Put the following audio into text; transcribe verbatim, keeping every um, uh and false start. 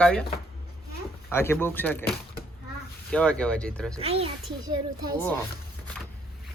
કાવ્ય, આખી બુક છે કે? હા. કેવા કેવા ચિત્ર છે? અહીંયાથી શરૂ થાય છે. ઓહો.